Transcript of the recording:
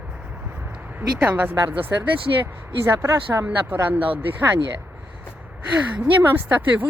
Witam Was bardzo serdecznie i zapraszam na poranne oddychanie. Nie mam statywu.